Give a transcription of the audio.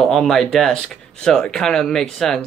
On my desk, so it kind of makes sense.